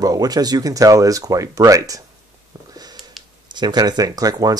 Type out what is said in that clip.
Which, as you can tell, is quite bright. Same kind of thing. Click once,